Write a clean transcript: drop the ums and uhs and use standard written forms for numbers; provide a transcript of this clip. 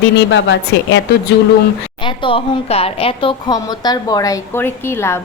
দিনই বা বাঁচে। এত জুলুম, এত অহংকার, এত ক্ষমতার বড়াই করে কি লাভ?